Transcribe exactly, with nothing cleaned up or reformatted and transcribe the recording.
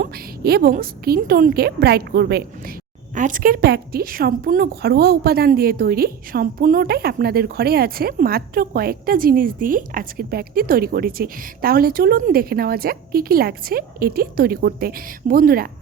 এবং skin টোনকে bright করবে। আজকের প্যাকটি সম্পূর্ণ ঘরোয়া উপাদান দিয়ে তৈরি, সম্পূর্ণটাই আপনাদের ঘরে আছে, মাত্র কয়েকটা জিনিস দিয়েই আজকের প্যাকটি তৈরি করেছি। তাহলে চলুন দেখে নেওয়া যাক কী কী লাগছে এটি তৈরি করতে। বন্ধুরা।